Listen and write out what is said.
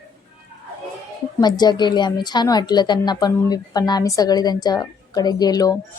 खूप मज्जा केली आम्ही, छान वाटलं त्यांना पण, मम्मी पप्पांना. आम्ही सगळे त्यांच्याकडे गेलो.